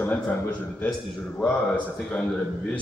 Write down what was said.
Quand même, enfin moi je le teste et je le vois, ça fait quand même de la buée.